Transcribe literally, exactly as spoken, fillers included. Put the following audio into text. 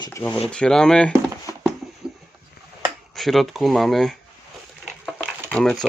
Owal otwieramy. W środku mamy mamy co?